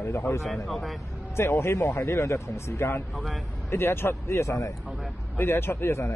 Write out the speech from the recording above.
你就可以上嚟啦。 OK。即係我希望係呢兩隻同時間，呢隻一出，呢隻上嚟，呢隻一出，呢隻上嚟。